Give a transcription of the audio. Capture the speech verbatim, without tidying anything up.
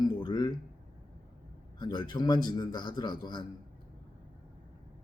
몰을 한 열 평만 짓는다 하더라도 한